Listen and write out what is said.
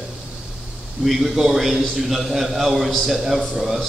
We Gregorians do not have hours set out for us.